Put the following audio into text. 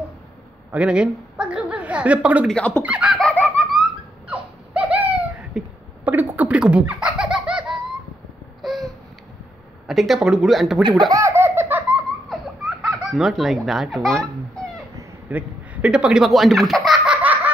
Again, again. Pakadu pakadu. I take that pakadu gudu and put it. Not like that one. Take the pakadi paku and put.